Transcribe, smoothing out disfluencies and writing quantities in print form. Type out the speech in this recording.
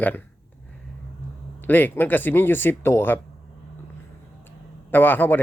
กัน เลขมันก็สิมีอยู่ 10 ตัวครับ แต่ว่าเฮาบ่ได้